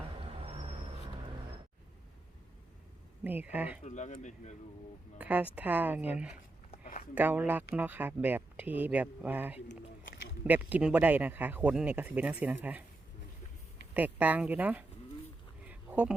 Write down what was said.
นี่ค่ะ Schon lange nicht mehr so hoch, ne? Kastanien เกาลักเนาะค่ะ แบบที่แบบว่า แบบกินบ่ได้นะคะขนนี่ก็สิเป็นจังซี่นะคะ แตกต่างอยู่เนาะคม